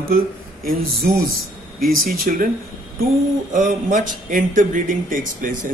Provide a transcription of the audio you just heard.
In zoos, we see children, too much interbreeding takes place.